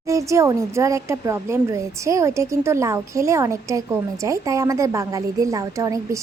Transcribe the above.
যে অনিদ্রার একটা প্রবলেম রয়েছে, ওইটা কিন্তু লাউ খেলে অনেকটাই কমে যায়। তাই আমাদের বাঙালিদের লাউটা অনেক বেশি।